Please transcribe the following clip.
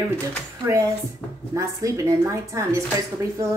Very depressed, not sleeping at nighttime. This person could be feeling